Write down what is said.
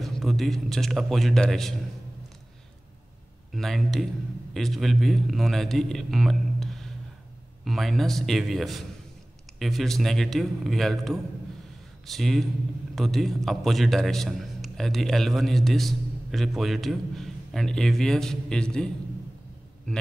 To the just opposite direction. 90, it will be known as the minus AVF. If it's negative, we have to see to the opposite direction. As the L1 is this, it is positive, and AVF is the